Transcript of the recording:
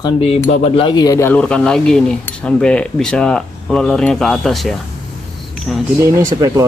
Akan dibabat lagi ya, dialurkan lagi nih sampai bisa rollernya ke atas ya. Nah, jadi ini spek.